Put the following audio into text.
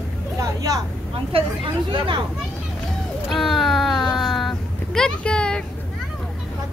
Yeah. Uncle is angry now. Ah, good girl.